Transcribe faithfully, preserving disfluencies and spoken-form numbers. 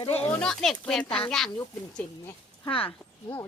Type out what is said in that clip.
โอ้เนาะเลขแปดทางย่างอยู่เป็นเส้นไหม ค่ะ โอ้